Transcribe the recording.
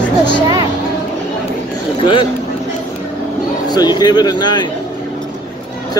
The shack. You good? So you gave it a 9.